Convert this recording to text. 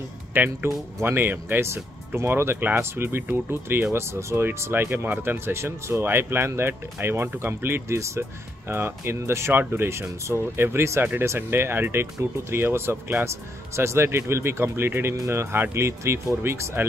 10 to 1 a.m. Guys, tomorrow the class will be 2 to 3 hours, so it's like a marathon session. So I plan that I want to complete this in the short duration. So every Saturday, Sunday I'll take 2 to 3 hours of class, such that it will be completed in hardly 3-4 weeks. I'll